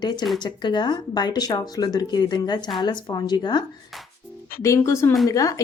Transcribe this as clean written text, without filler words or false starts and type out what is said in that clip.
చాలా చక్కగా బయట షాప్స్లో దొరికే విధంగా చాలా స్పాంజీగా. దీనికోసం ముందుగా